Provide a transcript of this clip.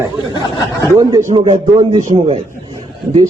दोन देशमुख आहेत, दोन देशमुख आहेत.